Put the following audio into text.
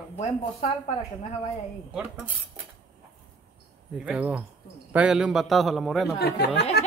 Buen bozal para que no se vaya ahí. Corta. Y quedó. Pégale un batazo a la morena porque.